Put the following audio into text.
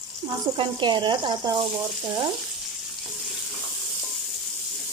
Masukkan carrot atau wortel.